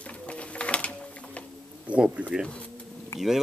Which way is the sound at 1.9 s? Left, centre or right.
Centre.